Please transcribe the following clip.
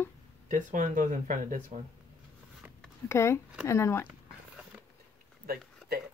This one goes in front of this one. Okay, and then what? Like that.